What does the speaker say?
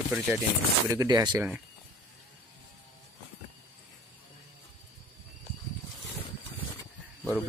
Terjadi ini, gede-gede hasilnya. Baru.